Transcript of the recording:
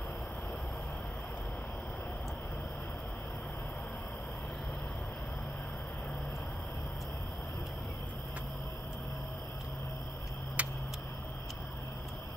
(no speech)